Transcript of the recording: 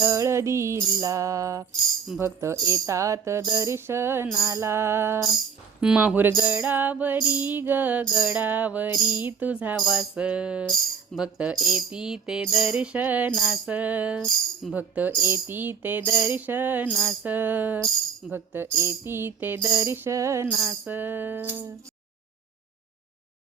हळदीला, भक्त येतात दर्शनाला. माहूर गडावरी ग गडावरी तुझा वास, भक्त येती ते दर्शनास, भक्त येती ते दर्शनास, भक्त येती ते दर्शनास.